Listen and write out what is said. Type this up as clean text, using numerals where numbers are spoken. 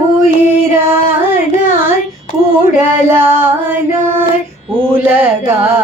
உயிரானாய் உடலானாய் உலகா.